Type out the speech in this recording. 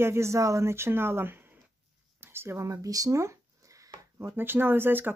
Я вязала, начинала, сейчас я вам объясню. Вот, начинала вязать как